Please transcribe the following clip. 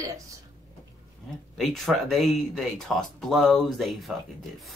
This. Yeah. They tossed blows. They fucking did.